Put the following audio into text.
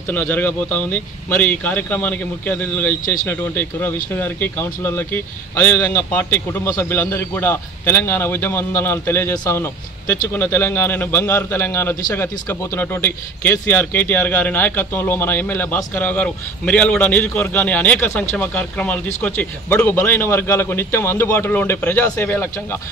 జరగబోతా ఉంది. మరి ఈ కార్యక్రమానికి ముఖ్య అతిథులుగా ఇచ్చేసినటువంటి కుర్ర విష్ణు గారికి, కౌన్సిలర్లకి, అదేవిధంగా పార్టీ కుటుంబ సభ్యులందరికీ కూడా తెలంగాణ ఉద్యమ వందనాలు తెలియజేస్తా ఉన్నాం. తెచ్చుకున్న తెలంగాణను బంగారు తెలంగాణ దిశగా తీసుకుపోతున్నటువంటి కేసీఆర్, కేటీఆర్ గారి నాయకత్వంలో మన ఎమ్మెల్యే భాస్కరరావు గారు మిర్యాలగూడ నియోజకవర్గాన్ని అనేక సంక్షేమ కార్యక్రమాలు తీసుకొచ్చి బడుగు బలైన వర్గాలకు నిత్యం అందుబాటులో ఉండే ప్రజాసేవే లక్ష్యంగా.